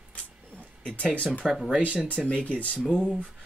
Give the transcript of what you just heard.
It takes some preparation to make it smooth.